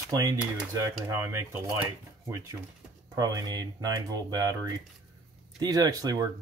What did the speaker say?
Explain to you exactly how I make the light, which you'll probably need 9-volt battery. These actually work.